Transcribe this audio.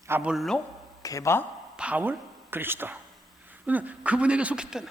아볼로, 게바, 바울, 그리스도. 그분에게 속했다.